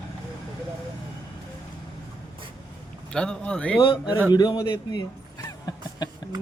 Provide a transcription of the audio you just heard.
अरे, व्हिडिओ मध्ये येत नाही.